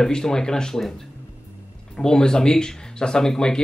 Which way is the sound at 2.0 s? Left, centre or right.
Centre.